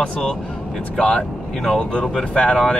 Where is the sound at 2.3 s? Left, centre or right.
Left.